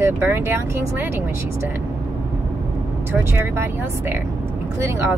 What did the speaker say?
Burn down King's Landing when she's done. Torture everybody else there, including all